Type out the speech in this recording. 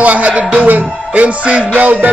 I had to do it. MCs know that.